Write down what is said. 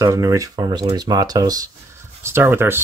New Age Performers Luis Matos. Start with our